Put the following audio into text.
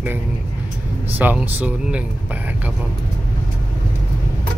1 2018 ครับผม